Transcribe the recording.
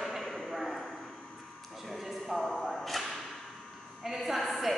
Hit the ground, which would disqualify it. And it's not safe.